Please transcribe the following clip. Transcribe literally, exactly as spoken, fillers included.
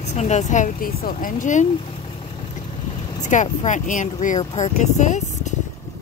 This one does have a diesel engine. It's got front and rear park assist.